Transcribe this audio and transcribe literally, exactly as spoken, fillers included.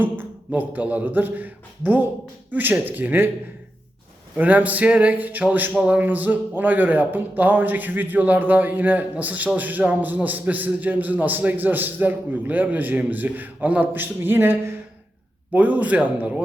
Noktalarıdır. Bu üç etkeni önemseyerek çalışmalarınızı ona göre yapın. Daha önceki videolarda yine nasıl çalışacağımızı, nasıl besleneceğimizi, nasıl egzersizler uygulayabileceğimizi anlatmıştım. Yine boyu uzayanlar,